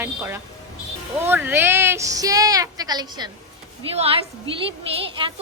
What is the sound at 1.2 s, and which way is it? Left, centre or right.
A woman's voice, centre.